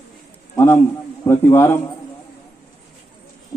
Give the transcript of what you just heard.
మనం ప్రతి వారం.